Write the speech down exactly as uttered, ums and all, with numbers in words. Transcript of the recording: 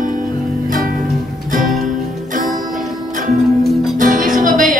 Sige, sumabay.